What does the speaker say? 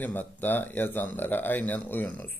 Talimatta yazanlara aynen uyunuz.